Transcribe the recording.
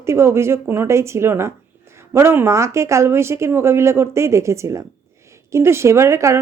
বা অভিযোগ কোনোটাই ছিল না, বরং মাকে কালবৈশাখীর মোকাবিলা করতেই দেখেছিলাম। কিন্তু সেবারের কারণ।